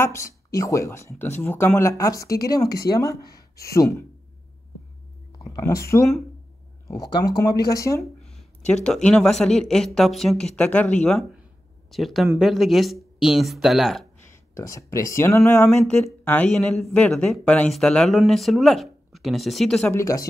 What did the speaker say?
Apps y juegos. Entonces buscamos las apps que queremos, que se llama Zoom. Colocamos Zoom, buscamos como aplicación, ¿cierto? Y nos va a salir esta opción que está acá arriba, ¿cierto? En verde, que es instalar. Entonces presiona nuevamente ahí en el verde para instalarlo en el celular, porque necesito esa aplicación.